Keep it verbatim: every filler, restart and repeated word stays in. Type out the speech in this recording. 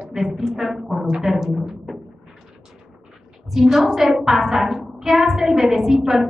Despistan con los términos. Si no se pasan, ¿qué hace el bebecito al